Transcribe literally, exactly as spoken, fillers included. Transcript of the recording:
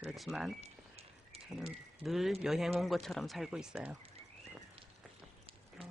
그렇지만 저는 늘 여행 온 것처럼 살고 있어요.